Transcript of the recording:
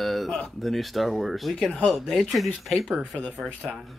the new Star Wars. We can hope. They introduced paper for the first time.